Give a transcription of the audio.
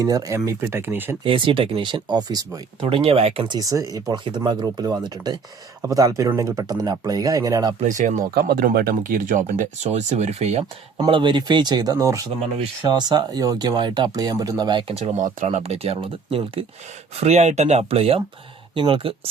MEP technician, AC technician, office boy തുടങ്ങിയ vacancies ഇപ്പോൾ ഹിദ്മ ഗ്രൂപ്പിൽ വന്നിട്ടുണ്ട്. അപ്പോൾ താല്പര്യമുണ്ടെങ്കിൽ പെട്ടെന്ന് തന്നെ അപ്ലൈ ചെയ്യുക. എങ്ങനെയാണ് അപ്ലൈ ചെയ്യാൻ നോക്കാം. അതിനു മുമ്പായിട്ട് നമുക്ക് ഈ ഒരു ജോബിന്റെ സോഴ്സ് വെരിഫൈ ചെയ്യാം. നമ്മൾ വെരിഫൈ ചെയ്ത 100% വിശ്വാസയോഗ്യമായിട്ട് അപ്ലൈ ചെയ്യാൻ പറ്റുന്ന വാക്കൻസികൾ മാത്രമാണ് അപ്ഡേറ്റ് ചെയ്യാറുള്ളത്. നിങ്ങൾക്ക് ഫ്രീ ആയിട്ട് തന്നെ അപ്ലൈ ചെയ്യാം. നിങ്ങൾക്ക്.